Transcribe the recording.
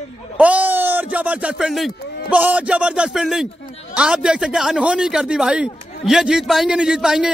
और जबरदस्त फील्डिंग, बहुत जबरदस्त फील्डिंग, आप देख सकते हैं अनहोनी कर दी भाई। ये जीत पाएंगे नहीं जीत पाएंगे?